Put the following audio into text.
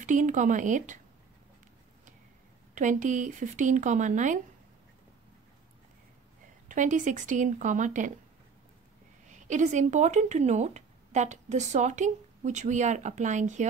15, 8, 2015, 9, 2016, 10. It is important to note that the sorting which we are applying here